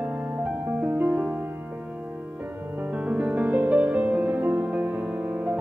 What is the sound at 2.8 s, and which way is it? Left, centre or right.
Music, right.